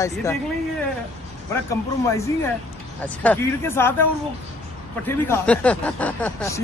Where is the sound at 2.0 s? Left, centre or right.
Centre.